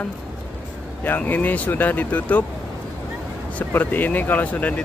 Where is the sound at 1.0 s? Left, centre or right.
Left.